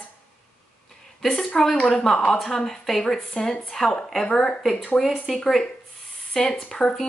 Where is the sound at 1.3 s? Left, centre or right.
Centre.